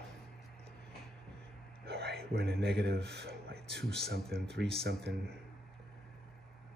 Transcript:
All right, we're in a negative, like 2 something, 3 something.